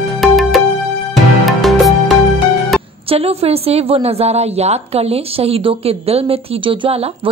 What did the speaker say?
चलो फिर से वो नज़ारा याद कर लें, शहीदों के दिल में थी जो ज्वाला, वो।